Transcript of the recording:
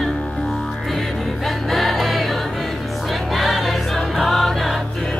Hur du vänder dig och hur du svänger dig, så glad att du.